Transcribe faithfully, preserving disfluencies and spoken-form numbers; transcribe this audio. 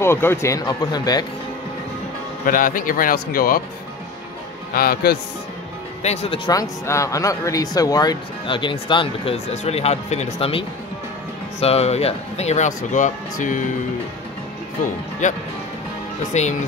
For Goten, I'll put him back. But uh, I think everyone else can go up. Because uh, thanks to the Trunks, uh, I'm not really so worried uh, getting stunned because it's really hard for them to stun me. So yeah, I think everyone else will go up to full. Yep. This seems